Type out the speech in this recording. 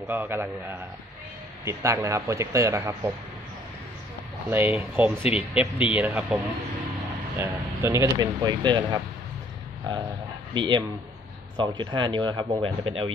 ก็กำลัง ติดตั้งนะครับโปรเจคเตอร์นะครับผม ในโคม Civic FD นะครับผม ตัวนี้ก็จะเป็นโปรเจคเตอร์นะครับBM 2.5 นิ้วนะครับ วงแหวนจะเป็น LED.